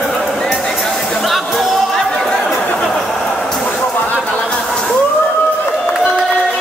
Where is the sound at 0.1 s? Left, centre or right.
Centre.